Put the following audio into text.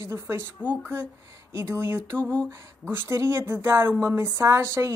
Do Facebook e do YouTube, gostaria de dar uma mensagem.